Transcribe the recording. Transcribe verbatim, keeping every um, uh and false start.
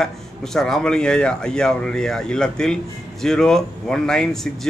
Mister Ramalinga ஐயா ஐயா அவருடைய இல்லத்தில் zero one nine six.